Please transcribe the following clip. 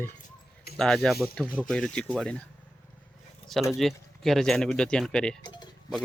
એટલે આજે આ બધું પૂરું કર્યું ચીકુવાડીને. ચાલો જોઈએ, ઘરે જઈને વિડીયો ધ્યાન કરીએ.